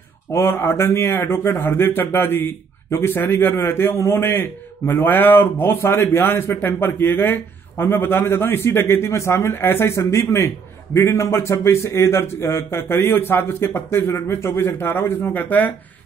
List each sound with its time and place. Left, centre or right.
0.3 s speech: left